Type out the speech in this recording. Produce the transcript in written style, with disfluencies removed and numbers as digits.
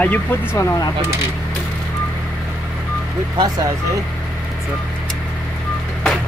You put this one on, I put it here. Good pasta, see? That's it.